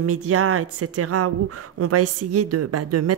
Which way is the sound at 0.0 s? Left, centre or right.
Right.